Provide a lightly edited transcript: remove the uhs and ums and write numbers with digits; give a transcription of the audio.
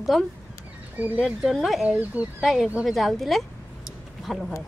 একদম কুলের জন্য এই গুড়টা এভাবে জাল দিলে ভালো হয়।